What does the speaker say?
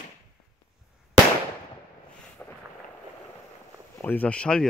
Oh, dieser Schall hier.